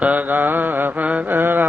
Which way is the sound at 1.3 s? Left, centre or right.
Right.